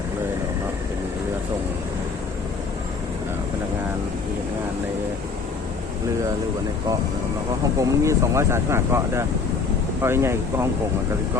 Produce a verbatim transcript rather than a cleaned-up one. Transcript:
เลยเนาะเนาะเป็นเรือส่ง เอ่อพนักงานที่เฮ็ดงานใน เรือหรือว่าในเกาะนะครับเนาะเพราะฮ่องกงมันมี สองร้อยสามสิบห้า เกาะเด้อ เกาะใหญ่ๆก็ฮ่องกงแล้วก็เกาะ